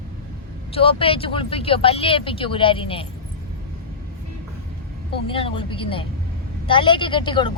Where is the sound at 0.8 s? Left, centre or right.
Centre.